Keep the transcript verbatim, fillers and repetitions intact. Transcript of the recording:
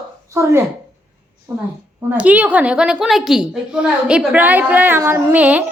সরলে কোনায় কোনায় কি ওখানে ওখানে কোনায় কি? এই কোনায়। এই প্রায় প্রায় আমার মেয়ে।